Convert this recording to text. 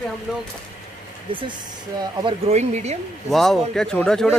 हम लोग, this is our growing medium. वाह, क्या छोटा छोटा।